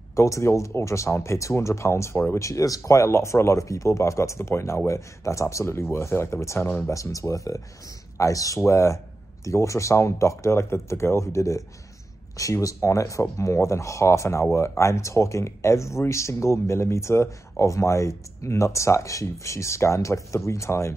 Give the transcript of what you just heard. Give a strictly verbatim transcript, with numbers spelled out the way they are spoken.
Go to the old ultrasound, pay two hundred pounds for it, which is quite a lot for a lot of people, but I've got to the point now where that's absolutely worth it. Like the return on investment's worth it. I swear, the ultrasound doctor, like the, the girl who did it, she was on it for more than half an hour. I'm talking every single millimeter of my nutsack she, she scanned like three times.